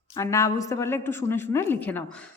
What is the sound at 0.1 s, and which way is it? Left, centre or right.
A woman's voice, centre.